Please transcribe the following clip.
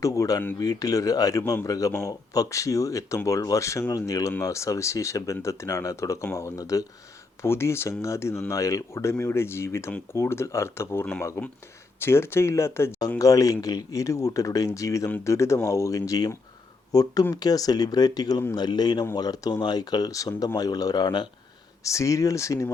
കൂട്ടുകൂടാൻ വീട്ടിലൊരു അരുമ മൃഗമോ പക്ഷിയോ എത്തുമ്പോൾ വർഷങ്ങൾ നീളുന്ന സവിശേഷ ബന്ധത്തിനാണ് തുടക്കമാവുന്നത്. പുതിയ ചങ്ങാതി നന്നായാൽ ഉടമയുടെ ജീവിതം കൂടുതൽ അർത്ഥപൂർണമാകും. ചേർച്ചയില്ലാത്ത പങ്കാളിയെങ്കിൽ ഇരുകൂട്ടരുടെയും ജീവിതം ദുരിതമാവുകയും ചെയ്യും. ഒട്ടുമിക്ക സെലിബ്രിറ്റികളും നല്ലയിനം വളർത്തുനായ്ക്കൾ സ്വന്തമായുള്ളവരാണ്. Serial, cinema.